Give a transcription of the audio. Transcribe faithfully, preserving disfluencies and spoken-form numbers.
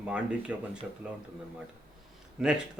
మాండూక్యోపనిషత్తులో ఉంటుందన్నమాట. నెక్స్ట్.